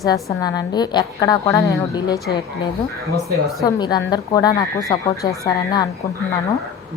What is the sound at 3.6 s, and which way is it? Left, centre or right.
A woman's voice, centre.